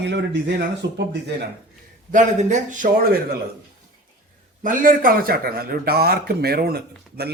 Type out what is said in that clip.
ഒരു ഡിസൈനാണ്, സൂപ്പർ ഡിസൈനാണ്. ഇതാണ് ഇതിന്റെ ഷോൾ വരുന്നുള്ളത്. നല്ലൊരു കളർ ചാർട്ടാണ്, നല്ലൊരു ഡാർക്ക് മെറൂണ്. നല്ല.